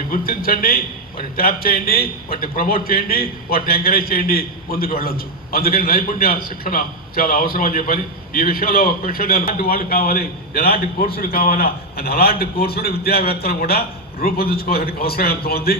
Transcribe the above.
గుర్తించండి, వాటిని ట్యాప్ చేయండి, వాటిని ప్రమోట్ చేయండి, వాటిని ఎంకరేజ్ చేయండి, ముందుకు వెళ్ళొచ్చు. అందుకని నైపుణ్య శిక్షణ చాలా అవసరం అని చెప్పని ఈ విషయంలో ఒక క్వశ్చన్, ఎలాంటి వాళ్ళు కావాలి, ఎలాంటి కోర్సులు కావాలా అని అలాంటి కోర్సులు విద్యావేత్తలు కూడా రూపొందించుకోవాల్సిన అవసరం ఎంతో ఉంది.